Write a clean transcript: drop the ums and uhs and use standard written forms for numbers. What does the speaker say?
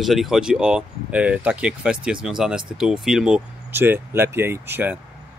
Jeżeli chodzi o takie kwestie związane z tytułu filmu, czy lepiej się